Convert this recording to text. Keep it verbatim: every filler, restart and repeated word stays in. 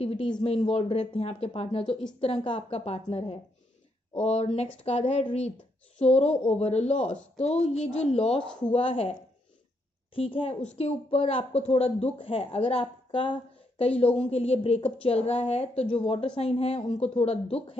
Activities में involve रहते हैं आपके पार्टनर, तो इस तरह का आपका पार्टनर है। और नेक्स्ट कार्ड है wreath, sorrow over a loss. तो ये जो लॉस हुआ है, ठीक है, उसके ऊपर आपको थोड़ा दुख है। अगर आपका कई लोगों के लिए ब्रेकअप चल रहा है तो जो वाटर साइन है उनको थोड़ा दुख।